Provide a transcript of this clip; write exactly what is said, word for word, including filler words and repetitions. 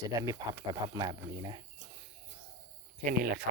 จะได้ไม่พับไปพับมาแบบนี้นะ แค่นี้แหละครับ